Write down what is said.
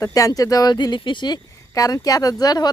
तर त्यांच्याजवळ दिली पिशी, कारण की आता जड होत.